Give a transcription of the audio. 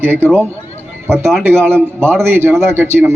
கேட்கிறோம். 10 ஆண்டு காலம் பாரதிய ஜனதா கட்சி நம்ம.